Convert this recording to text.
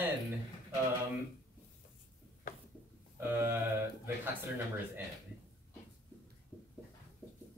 N, the Coxeter number is n.